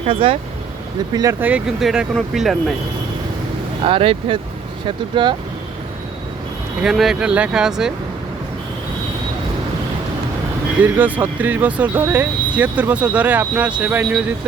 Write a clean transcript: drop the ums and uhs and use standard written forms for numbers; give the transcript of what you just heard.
দেখা যায় যে পিলার থাকে, কিন্তু এটার কোনো পিলার নাই। আর এই সেতুটা এখানে একটা লেখা আছে, দীর্ঘ 36 বছর ধরে, 76 বছর ধরে আপনার সেবায় নিয়োজিত।